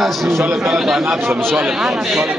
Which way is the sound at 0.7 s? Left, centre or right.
Centre.